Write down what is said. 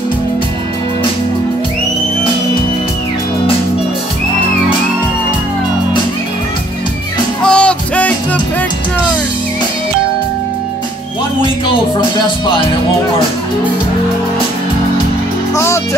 I'll take the pictures! 1 week old from Best Buy and it won't work. I'll